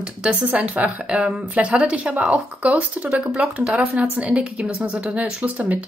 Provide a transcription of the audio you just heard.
Das ist einfach, vielleicht hat er dich aber auch geghostet oder geblockt und daraufhin hat es ein Ende gegeben, dass man sagt, ne, Schluss damit.